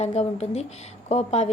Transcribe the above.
ఉంటుంది. కోపావేశాలు.